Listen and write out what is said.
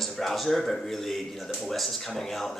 As a browser, but really, the OS is coming out.